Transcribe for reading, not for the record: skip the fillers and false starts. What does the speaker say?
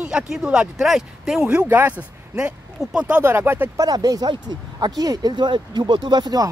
Aqui do lado de trás tem o Rio Garças, né? O Pontal do Araguaia tá de parabéns, olha aqui. Aqui ele derrubou tudo, vai fazer uma